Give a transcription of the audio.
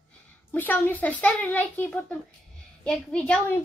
Musiałem jeszcze 4 lajki i potem jak widziałem.